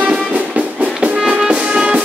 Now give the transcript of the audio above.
(no speech)